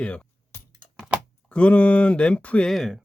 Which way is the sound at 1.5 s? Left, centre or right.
Centre.